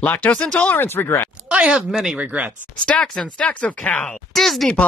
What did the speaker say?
Lactose intolerance regret. I have many regrets. Stacks and stacks of cow. Disney.